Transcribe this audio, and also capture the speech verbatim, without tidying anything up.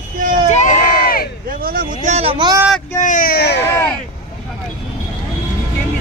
జై బోలో ముత్యాల మాకే.